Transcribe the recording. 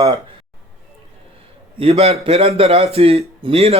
இவர் பிறந்த ராசி மீன.